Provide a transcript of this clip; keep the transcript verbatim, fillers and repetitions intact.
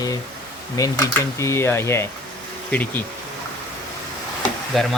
Main किचनची हे आहे खिडकी. गरमा.